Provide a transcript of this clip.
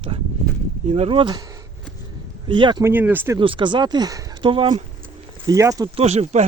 І народ, як мені не встидно сказати, то вам, я тут теж вперше.